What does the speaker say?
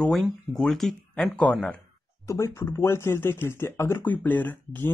Throwing, goal kick and corner. तो भाई football खेलते खेलते अगर कोई प्लेयर गेंद